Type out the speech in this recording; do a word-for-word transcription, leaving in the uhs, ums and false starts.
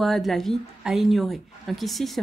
De la vie à ignorer. Donc ici, c'est